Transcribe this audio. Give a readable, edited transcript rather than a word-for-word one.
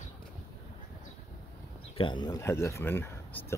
كان الهدف منه.